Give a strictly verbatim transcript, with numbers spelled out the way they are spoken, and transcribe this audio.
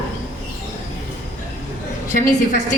ಕ್ಷಮಿಸಿ, ಫಸ್ಟ್.